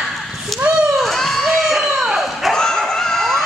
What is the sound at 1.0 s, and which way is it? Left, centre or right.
Crowd, centre.